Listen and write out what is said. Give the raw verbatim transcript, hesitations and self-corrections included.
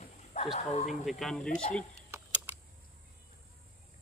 Just holding the gun loosely.